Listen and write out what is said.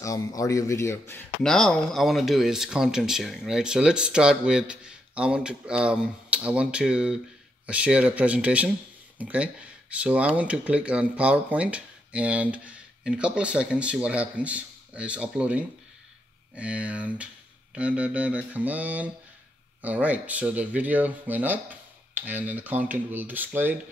Audio, video. Now I want to do is content sharing, right? So let's start with, I want to share a presentation. Okay, so I want to click on PowerPoint, and in a couple of seconds, see what happens. It's uploading, and da, da, da, da, come on. All right, so the video went up, and then the content will display.